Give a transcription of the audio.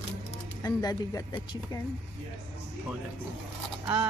And Daddy got the chicken. Oh, that's cool.